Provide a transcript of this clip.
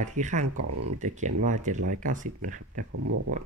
ที่ข้างกล่องจะเขียนว่า 790 นะครับ แต่ผมบอกว่า